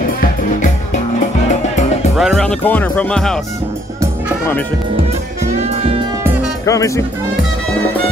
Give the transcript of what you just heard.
Right around the corner from my house. Come on, Mishi. Come on, Mishi.